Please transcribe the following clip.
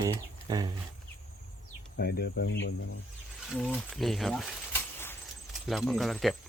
นี้ ไปเดินไปข้างบนไปมั้ง นี่ครับ เราก็กำลังเก็บ